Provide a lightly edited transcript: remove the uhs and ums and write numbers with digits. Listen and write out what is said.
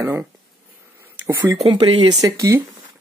Não. Eu fui e comprei esse aqui.